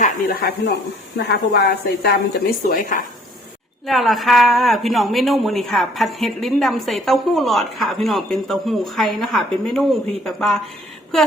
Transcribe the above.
นี่แหละค่ะพี่น้องนะคะเพราะว่าใส่จานมันจะไม่สวยค่ะ แล้วล่ะค่ะพี่น้องเมนูมื้อนี้ค่ะ ผัดเห็ดลิ้นดำใส่เต้าหู้หลอดค่ะ พี่น้องเป็นเต้าหู้ไข่นะคะ เป็นเมนูที่แบบว่าเพื่อ